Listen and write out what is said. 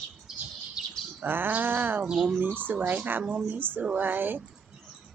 ว้าว มุมนี้สวยค่ะ มุมนี้สวย